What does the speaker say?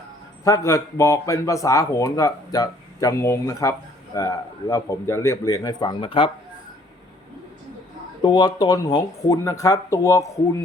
ถ้าเกิดบอกเป็นภาษาโหรก็จะงงนะครับ แล้วผมจะเรียบเรียงให้ฟังนะครับ ตัวตนของคุณนะครับ ตัวคุณ